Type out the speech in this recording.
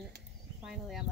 Finally, I'm